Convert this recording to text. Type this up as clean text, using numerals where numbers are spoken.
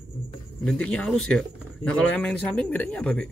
Bentuknya halus ya. Nah, kalau yang di samping bedanya apa, Bi?